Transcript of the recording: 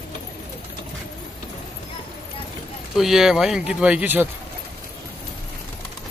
तो ये है भाई अंकित भाई की छत।